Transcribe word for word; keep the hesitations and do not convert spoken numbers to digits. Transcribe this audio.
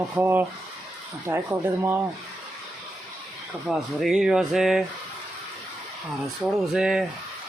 ખોળ, ટ્રાઇકોડર્મા. કપાસ રહી રહ્યો છે. આ રસોડું છે.